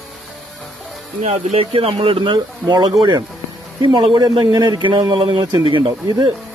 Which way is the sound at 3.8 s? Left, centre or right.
Right.